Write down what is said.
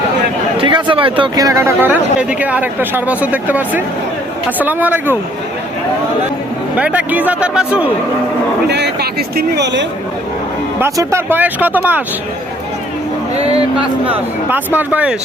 ঠিক আছে ভাই, তো কেনাকাটা করেন। এদিকে আর একটা ষাঁড় বাছুর দেখতে পাচ্ছি। আসসালামু আলাইকুম ভাই, এটা কি জাতের বাছুর? এটা পাকিস্তানি বলে। বাছুরটার বয়স কত মাস? 5 মাস। 5 মাস বয়স।